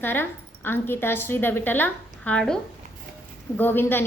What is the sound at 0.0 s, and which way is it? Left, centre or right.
A woman's voice, left.